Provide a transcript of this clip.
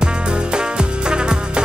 (no speech)